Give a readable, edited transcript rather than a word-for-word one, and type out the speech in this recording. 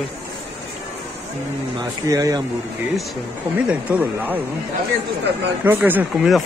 Aquí hay hamburguesas, comida en todos lados, ¿no? Creo que esa es comida.